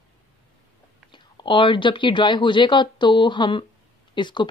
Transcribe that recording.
और जब ये ड्राई हो जाएगा तो हम इसको।